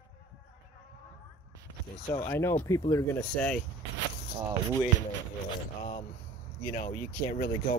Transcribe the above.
Okay, so I know people are going to say, wait a minute here, you know, you can't really go